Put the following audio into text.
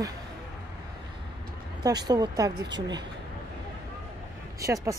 Так что вот так, девчули. Сейчас посмотрим.